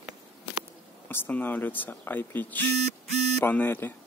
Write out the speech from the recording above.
Устанавливаются iPitch панели.